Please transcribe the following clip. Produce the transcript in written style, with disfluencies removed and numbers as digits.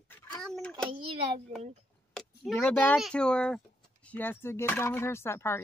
I eat that thing. Give it back to her. She has to get done with her set part.